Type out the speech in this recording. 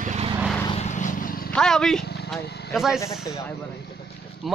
हाय अभि, कसा आहेस?